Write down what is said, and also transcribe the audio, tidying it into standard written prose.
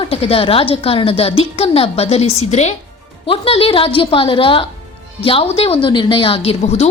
ಕರ್ನಾಟಕದ ರಾಜಕಾರಣದ ದಿಕ್ಕನ್ನ ಬದಲಿಸಿದ್ರೆ, ಒಟ್ನಲ್ಲಿ ರಾಜ್ಯಪಾಲರ ಯಾವುದೇ ಒಂದು ನಿರ್ಣಯ ಆಗಿರಬಹುದು.